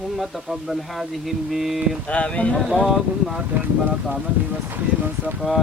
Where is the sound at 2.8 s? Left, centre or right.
Centre.